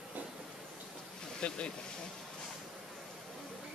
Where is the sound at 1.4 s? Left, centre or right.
Left.